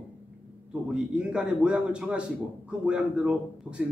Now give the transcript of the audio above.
또 우리 인간의 모양을 정하시고 그 모양대로 독생